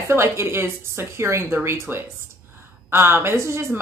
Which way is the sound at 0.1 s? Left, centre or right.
Right.